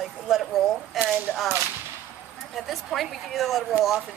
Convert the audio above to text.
Let it roll, and at this point we can either let it roll off and